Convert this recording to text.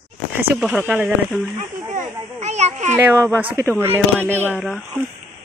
Thaichuk bokhorok kalai jalai tongo. Lewa bo aswk tongo, lewa, lewa oro.